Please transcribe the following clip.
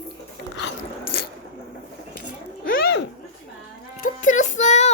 터트렸어요.